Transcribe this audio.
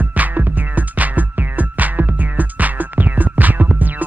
(no speech)